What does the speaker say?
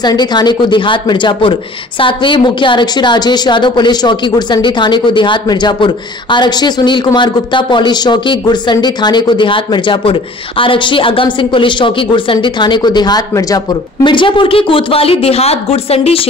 गुरसंडी थाने को देहात मिर्जापुर। सातवें मुख्य आरक्षी राजेश यादव पुलिस चौकी गुरसंडी थाने को देहात मिर्जापुर। आरक्षी सुनील कुमार गुप्ता पुलिस चौकी गुरसंडी थाने को देहात मिर्जापुर। आरक्षी अगम सिंह पुलिस चौकी गुरसंडी थाने को देहात मिर्जापुर। मिर्जापुर के कोतवाली देहात गुरसंडी।